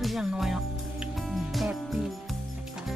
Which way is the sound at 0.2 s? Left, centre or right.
Centre.